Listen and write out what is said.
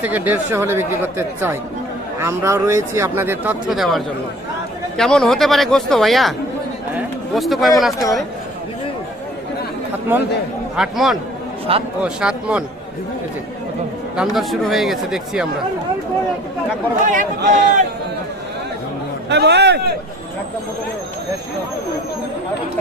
থেকে 150 হলে বিক্রি করতে চাই। আমরাও রয়েছি আপনাদের তথ্য দেওয়ার জন্য। কেমন হতে পারে গোস্ত ভাইয়া? গোস্ত কেমন আসতে পারে? 7 মন। 8 মন? 7। ও 7 মন। এই যে, দাম দর শুরু হয়ে গেছে, দেখছি আমরা।